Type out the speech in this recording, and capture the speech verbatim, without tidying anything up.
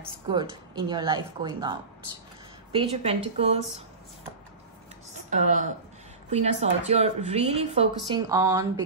Good in your life going out. Page of Pentacles, uh, Queen of Swords. You're really focusing on